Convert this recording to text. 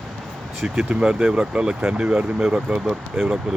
Şirketin verdiği evraklarla kendi verdiğim evrakları.